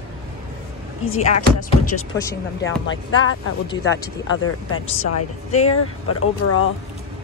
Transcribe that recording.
Easy access with just pushing them down like that. I will do that to the other bench side there, but overall,